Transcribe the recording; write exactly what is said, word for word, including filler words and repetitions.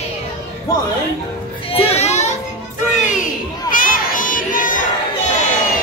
One, two, three!